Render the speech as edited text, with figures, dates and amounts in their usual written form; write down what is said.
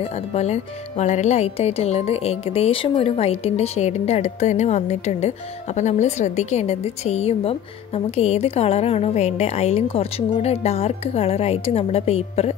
അതുപോലെ വളരെ ലൈറ്റായിട്ടുള്ളത് ഏകദേശം ഒരു വൈറ്റിന്റെ ഷെയ്ഡിന്റെ അടുത്ത് തന്നെ വന്നിട്ടുണ്ട്. അപ്പോൾ നമ്മൾ ശ്രദ്ധിക്കേണ്ടത്, ചെയ്യുമ്പം നമുക്ക് ഏത് കളറാണോ വേണ്ടത് അതിലും കുറച്ചും കൂടെ ഡാർക്ക് കളറായിട്ട് നമ്മുടെ പേപ്പർ